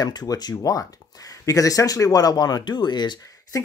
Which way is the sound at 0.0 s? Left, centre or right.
Left.